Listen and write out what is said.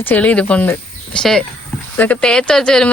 ചെളി ഇരിപ്പുണ്ട്. പക്ഷെ ഇതൊക്കെ തേച്ച് വെച്ച് വരുമ്പോ.